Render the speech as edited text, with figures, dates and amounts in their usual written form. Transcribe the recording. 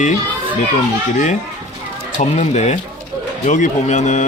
매끈한 물끼리 접는데 여기 보면은.